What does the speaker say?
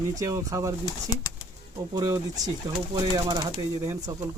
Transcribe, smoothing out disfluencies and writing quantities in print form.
নিচেও খাবার দিচ্ছি, ওপরেও দিচ্ছি। তো ওপরে আমার হাতে এই যে দেখেন সকল।